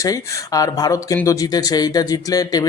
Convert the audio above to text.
আর ভারত কিন্তু জিতেছে। এইটা জিতলে টেবিল।